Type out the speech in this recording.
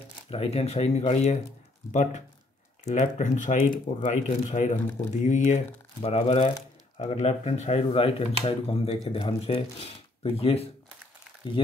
Right hand side निकाली है, but left hand side और right hand side हमको दी हुई है, बराबर है। अगर left hand side और right hand side को हम देखें ध्यान से तो ये।